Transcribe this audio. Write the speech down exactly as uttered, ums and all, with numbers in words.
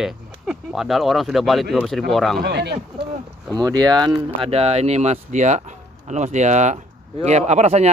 Padahal orang sudah balik lima belas ribu orang. Kemudian ada ini Mas Dia. Halo Mas Dia. Ya, apa rasanya?